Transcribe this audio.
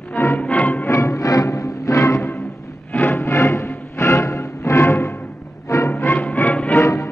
(no speech)